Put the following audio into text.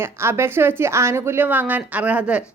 അപേക്ഷ വെച്ച് ആനുകൂല്യം വാങ്ങാൻ അർഹത.